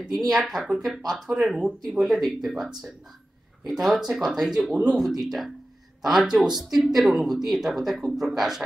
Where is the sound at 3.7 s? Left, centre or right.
Centre.